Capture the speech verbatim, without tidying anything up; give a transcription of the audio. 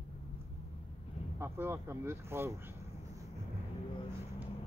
I feel like I'm this close.